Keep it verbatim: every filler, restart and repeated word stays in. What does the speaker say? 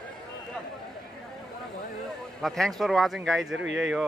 ल thanks for watching गाइजहरू, यही हो।